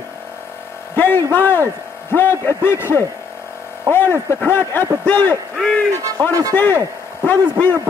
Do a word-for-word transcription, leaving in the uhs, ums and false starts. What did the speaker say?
Gang violence, drug addiction, all this, the crack epidemic. Understand, brothers being